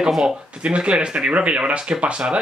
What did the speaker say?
Como, te tienes que leer este libro que ya verás qué pasada.